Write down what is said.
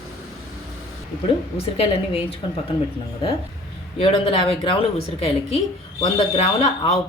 ఇప్పుడు ఉసిరికాయలన్నీ వేయించుకొని పక్కన పెట్టుకున్నాం కదా. 750 గ్రాముల ఉసిరికాయలకి 100 గ్రాముల ఆవు